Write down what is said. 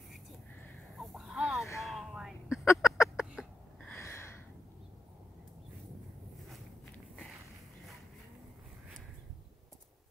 Oh, come on.